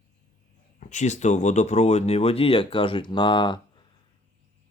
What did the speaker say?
Чисто в водопроводній воді, як кажуть, на.